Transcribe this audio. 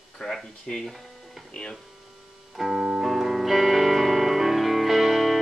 Crappy key amp.